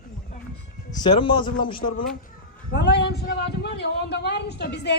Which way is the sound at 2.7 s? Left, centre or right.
Left.